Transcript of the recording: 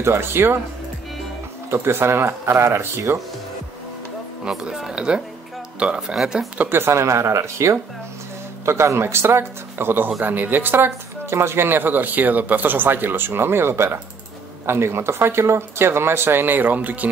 Το αρχείο, το οποίο θα είναι ένα RAR αρχείο, όπου δεν φαίνεται, τώρα φαίνεται, το οποίο θα είναι ένα RAR αρχείο. Το κάνουμε extract, εγώ το έχω κάνει ήδη extract και μας βγαίνει αυτό το αρχείο εδώ, αυτός ο φάκελος, συγγνώμη, εδώ πέρα. Ανοίγουμε το φάκελο και εδώ μέσα είναι η ROM του κινητού.